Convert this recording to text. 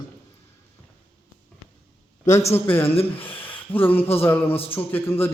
Ben çok beğendim. Buranın pazarlaması çok yakında.